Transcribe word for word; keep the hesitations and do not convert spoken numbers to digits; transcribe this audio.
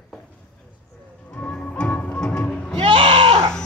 Yeah!